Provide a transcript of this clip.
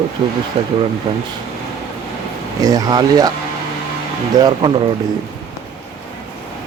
చూపిస్తా చూడండి ఫ్రెండ్స్. ఇది హాలియా దేవరకొండ రోడ్ ఇది.